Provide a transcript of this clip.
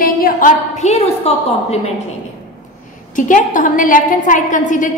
लेंगे और फिर उसका कॉम्प्लीमेंट लेंगे, ठीक है। तो हमने left hand side consider.